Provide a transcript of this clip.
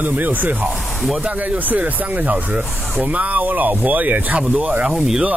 都没有睡好，我大概就睡了3个小时，我妈我老婆也差不多，然后米勒。